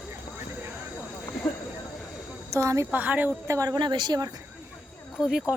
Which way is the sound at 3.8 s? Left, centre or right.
Right.